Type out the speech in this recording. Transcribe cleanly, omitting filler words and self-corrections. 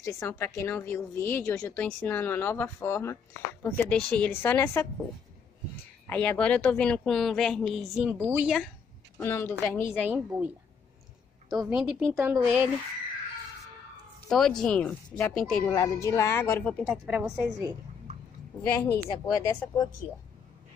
Descrição para quem não viu o vídeo. Hoje eu tô ensinando uma nova forma, porque eu deixei ele só nessa cor. Aí agora eu tô vindo com um verniz embuia. O nome do verniz é embuia. Tô vindo e pintando ele todinho. Já pintei do lado de lá, agora eu vou pintar aqui pra vocês verem. O verniz, a cor é dessa cor aqui, ó.